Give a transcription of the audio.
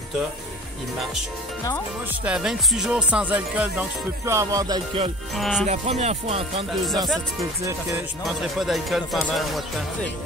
Il marche. Non? Moi, j'étais à 28 jours sans alcool, donc je peux plus avoir d'alcool. C'est la première fois en 32 ans, ça tu peux dire que je prendrai pas d'alcool pendant un mois de temps.